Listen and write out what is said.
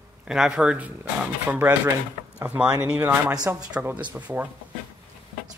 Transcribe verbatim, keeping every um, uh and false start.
And I've heard um, from brethren of mine, and even I myself struggled with this before.